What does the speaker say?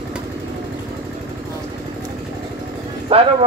Side over.